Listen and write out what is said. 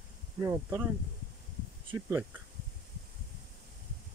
Mi-o trag și plec.